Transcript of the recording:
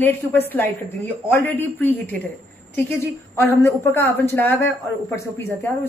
Plate के ऊपर slide कर देंगे। ये already pre heated है, ठीक है जी। और हमने ऊपर का ओवन चलाया हुआ है और ऊपर से पिज्जा तैयार हो।